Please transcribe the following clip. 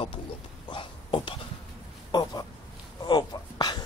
Опа, опа, опа, опа.